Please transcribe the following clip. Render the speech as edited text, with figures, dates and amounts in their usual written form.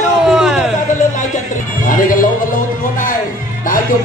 ទៅលើដៃចន្ទ្រីអានេះគីឡូធ្ងន់ដែរដើរជុំ។